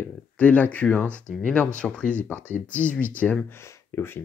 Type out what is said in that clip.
dès la Q1. C'était une énorme surprise, il partait 18e et au final.